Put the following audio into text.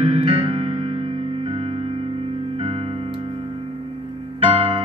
(no speech)